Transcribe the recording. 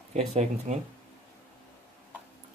Oke, saya kencengin.